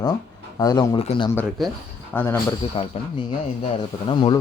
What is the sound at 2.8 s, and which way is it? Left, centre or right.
Speech, left.